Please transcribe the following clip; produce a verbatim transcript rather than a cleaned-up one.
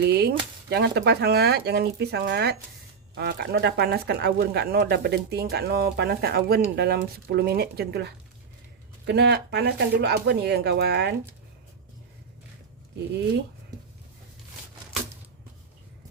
Jangan tebal sangat, jangan nipis sangat. Ha, Kak Noh dah panaskan oven, Kak Noh dah berdenting. Kak Noh panaskan oven dalam sepuluh minit macam tu lah. Kena panaskan dulu oven ya kawan-kawan. Okey.